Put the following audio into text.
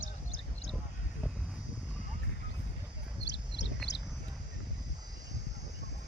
(no speech)